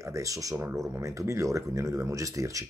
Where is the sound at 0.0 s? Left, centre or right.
Right.